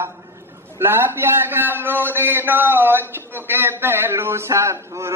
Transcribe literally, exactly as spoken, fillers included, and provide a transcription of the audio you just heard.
La piaga di noccio, che bello santo.